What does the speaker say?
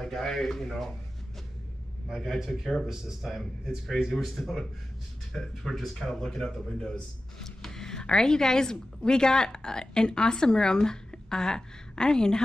My guy took care of us this time. It's crazy. We're just kind of looking out the windows. All right, you guys, we got an awesome room. I don't even know.